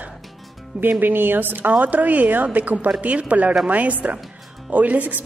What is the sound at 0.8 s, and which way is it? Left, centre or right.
Speech, right.